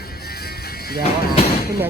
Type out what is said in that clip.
เดี๋ยวคุณแม่